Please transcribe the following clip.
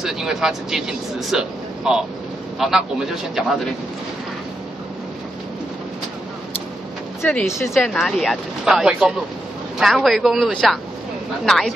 是因为它是接近直射哦。好，那我们就先讲到这边。这里是在哪里啊？南回公路。南回公路上，哪一？